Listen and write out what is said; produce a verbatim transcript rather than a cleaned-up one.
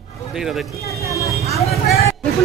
দেখি দাদা একটু। দেখুন।